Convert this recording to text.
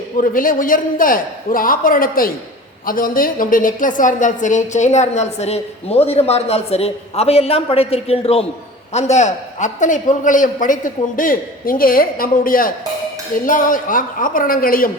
ஒரு விலை உயர்ந்த ஒரு ஆபரணத்தை, அது வந்து நம்முடைய நெக்லஸாக இருந்தாலும் சரி, செயினாக இருந்தாலும் சரி, மோதிரமாக இருந்தாலும் சரி, அவையெல்லாம் படைத்திருக்கின்றோம். அந்த அத்தனை பொருட்களையும் படைத்து கொண்டு இங்கே நம்மளுடைய எல்லா ஆபரணங்களையும்.